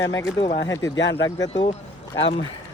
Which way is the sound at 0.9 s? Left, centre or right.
Left.